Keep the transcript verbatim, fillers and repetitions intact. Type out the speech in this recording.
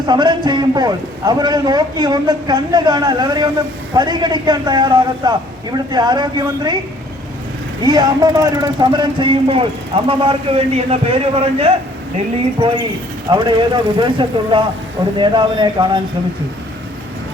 സമരം ചെയ്യുമ്പോൾ അവരെ നോക്കി ഒന്ന് കണ്ണ് കാണാൻ, അവരെ ഒന്ന് പരിഗണിക്കാൻ തയ്യാറാകാത്ത ഇവിടുത്തെ ആരോഗ്യമന്ത്രി ഈ അമ്മമാരുടെ സമരം ചെയ്യുമ്പോൾ അമ്മമാർക്ക് വേണ്ടി എന്ന പേര് പറഞ്ഞ് ഡൽഹിയിൽ പോയി അവിടെ ഏതോ വിദേശത്തുള്ള ഒരു നേതാവിനെ കാണാൻ ശ്രമിച്ചു.